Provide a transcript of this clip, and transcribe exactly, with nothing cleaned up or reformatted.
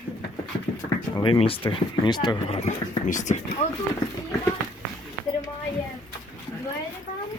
Але місто, місто гарне. Місце. Отут Фіма тримає двері нам.